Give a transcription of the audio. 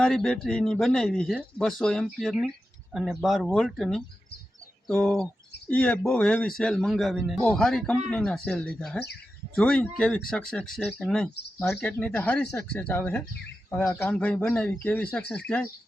મારી બેટરીની બનાવી છે 200 એમ્પિયરની અને 12 વોલ્ટની. તો એ બહુ હેવી સેલ મંગાવીને બહુ સારી કંપનીના સેલ લીધા છે. જોઈ કેવી સક્સેસ છે કે નહીં. માર્કેટની તો સારી સક્સેસ આવે છે. હવે આ કાનભાઈ બનાવી કેવી સક્સેસ જાય.